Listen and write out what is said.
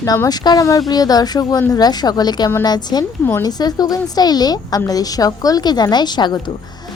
নমস্কার আমার প্রিয় দর্শক বন্ধুরা, সকলে কেমন আছেন? মনীষাস কুকিং স্টাইলে আপনাদের সকলকে জানাই স্বাগত।